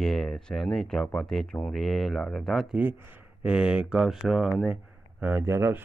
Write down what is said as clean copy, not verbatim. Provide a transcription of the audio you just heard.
ཟེར་ནས་གྲགས་པ་དེ་བྱུང་རེད་ལབ་རེད། ད་དེའི་སྐབས་སུ་ཨ་ནི་རྒྱལ་རབས།